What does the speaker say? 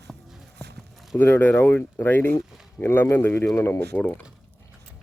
குதிரையோடைய riding எல்லாமே இந்த வீடியோவில் நம்ம போடுவோம்.